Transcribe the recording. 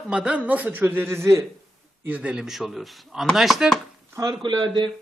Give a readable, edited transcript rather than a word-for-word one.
Yapmadan nasıl çözerizi irdelemiş oluyoruz. Anlaştık? Harikulade.